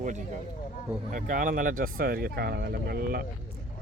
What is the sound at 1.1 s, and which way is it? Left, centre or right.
Speech, right.